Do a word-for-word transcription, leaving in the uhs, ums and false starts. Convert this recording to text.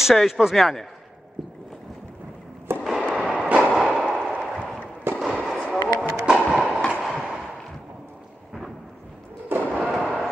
Sześć po zmianie.